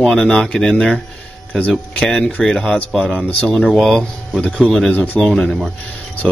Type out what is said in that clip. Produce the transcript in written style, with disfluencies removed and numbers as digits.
Want to knock it in there because it can create a hot spot on the cylinder wall where the coolant isn't flowing anymore. So.